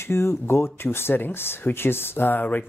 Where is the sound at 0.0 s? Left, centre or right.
Left.